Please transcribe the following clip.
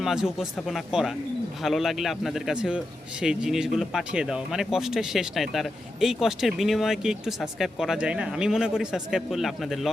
মাঝে উপস্থাপনা করা, ভালো লাগলে আপনাদের কাছে সেই জিনিসগুলো পাঠিয়ে দেওয়া, মানে কষ্টের শেষ নাই। তার এই কষ্টের বিনিময়ে কি একটু সাবস্ক্রাইব করা যায় না? আমি মনে করি সাবস্ক্রাইব করলে আপনাদের লস।